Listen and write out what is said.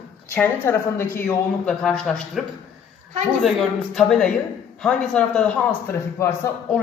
Kendi tarafındaki yoğunlukla karşılaştırıp Hangisi? burada gördüğünüz tabelayı hangi tarafta daha az trafik varsa oraya.